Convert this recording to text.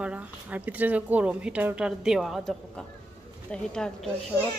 আর ভিতরে যে গরম, হিটার উটার দেওয়া দেখউক্কা। তো হিটার টিটার সব।